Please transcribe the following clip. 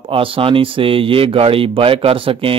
आसानी से ये गाड़ी बाय कर सकें।